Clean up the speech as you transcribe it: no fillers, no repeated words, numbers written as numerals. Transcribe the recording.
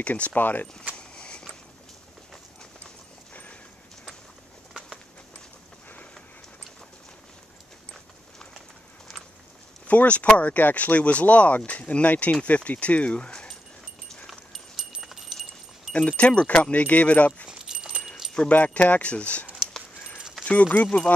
You can spot it. Forest Park actually was logged in 1952, and the timber company gave it up for back taxes to a group of